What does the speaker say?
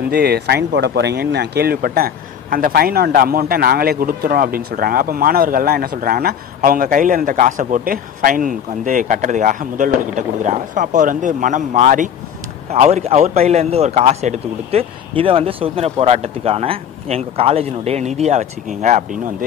வந்து ஃபைன் போட போகிறீங்கன்னு நான் கேள்விப்பட்டேன், அந்த ஃபைனோட அமௌண்ட்டை நாங்களே கொடுத்துறோம் அப்படின்னு சொல்கிறாங்க. அப்போ மாணவர்கள்லாம் என்ன சொல்கிறாங்கன்னா, அவங்க கையில் இருந்த காசை போட்டு ஃபைன் வந்து கட்டுறதுக்காக முதல்வர்கிட்ட கொடுக்குறாங்க. ஸோ அப்போ அவர் வந்து மனம் மாறி அவர் பையிலேருந்து ஒரு காசு எடுத்து கொடுத்து இதை வந்து சுதந்திர போராட்டத்துக்கான எங்கள் காலேஜினுடைய நிதியாக வச்சுக்கிங்க அப்படின்னு வந்து.